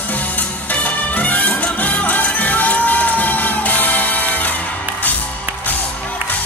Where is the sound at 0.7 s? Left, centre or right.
Left.